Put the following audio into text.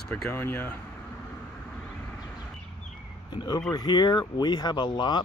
Begonia. And over here, we have a lot